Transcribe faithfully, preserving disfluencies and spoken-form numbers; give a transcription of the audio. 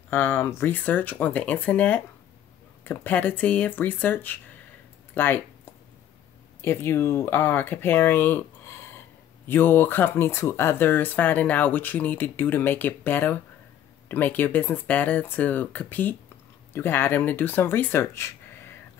Um, research on the internet, competitive research. Like if you are comparing your company to others, finding out what you need to do to make it better, to make your business better, to compete, you can hire them to do some research.